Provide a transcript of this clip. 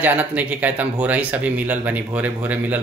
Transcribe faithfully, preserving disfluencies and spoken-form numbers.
जानत नहीं कि कहते हम भोरे ही सभी मिलल बनी, भोरे भोरे मिलल।